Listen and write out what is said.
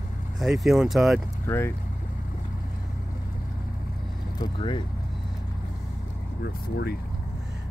How you feeling, Todd? Great. I feel great. We're at 40.